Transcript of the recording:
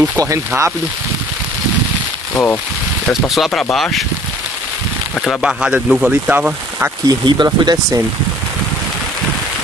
Correndo rápido. Ó, ela passou lá pra baixo. Aquela barrada de novo ali tava aqui em riba, ela foi descendo.